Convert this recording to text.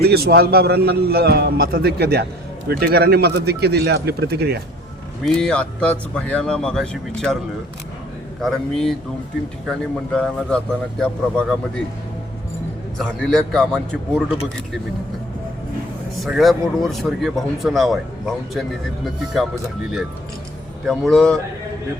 की सुहास बाबरांना मताधिक्य द्या, विटेकरांनी मताधिक्य दिले, आपली प्रतिक्रिया? मी आत्ताच भैयांना मागाशी विचारलं, कारण मी 2-3 ठिकाणी मंडळांना जाताना त्या प्रभागामध्ये झालेल्या कामांचे बोर्ड बघितले. मी तिथं सगळ्या बोर्डवर स्वर्गीय भाऊंचं नाव आहे. भाऊंच्या निधीतनं ती कामं झालेली आहेत. त्यामुळं मी